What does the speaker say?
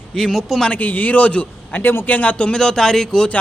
ఈ ముప్పు మనకి ఈరోజు అంటే ముఖ్యంగా 9వ తారీఖు.